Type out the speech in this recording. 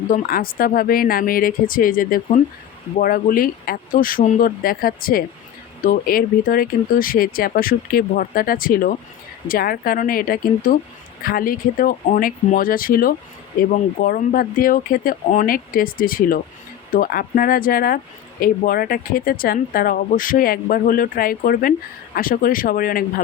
একদম আস্তাভাবেই নামিয়ে রেখেছি। এই যে দেখুন বড়াগুলি এত সুন্দর দেখাচ্ছে। তো এর ভিতরে কিন্তু সে চ্যাপা শুটকির ভর্তাটা ছিল, যার কারণে এটা কিন্তু খালি খেতেও অনেক মজা ছিল এবং গরম ভাত দিয়েও খেতে অনেক টেস্টি ছিল। তো আপনারা যারা এই বড়াটা খেতে চান তারা অবশ্যই একবার হলেও ট্রাই করবেন। আশা করি সবারই অনেক ভালো।